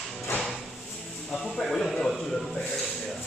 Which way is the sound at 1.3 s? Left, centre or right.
Centre.